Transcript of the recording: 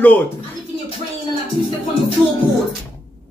Lord. I live in your brain and I two-step on your floorboard.